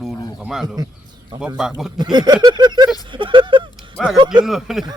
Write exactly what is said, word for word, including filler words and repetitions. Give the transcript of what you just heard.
ลูๆเข้ามาเลยบ่ปากบ่ตี มาก็กินเลย.